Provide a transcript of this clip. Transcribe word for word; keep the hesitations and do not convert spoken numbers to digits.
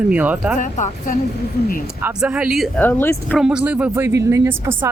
Так? Це так, це не зрозуміло. А взагалі е, лист про можливе вивільнення з посади.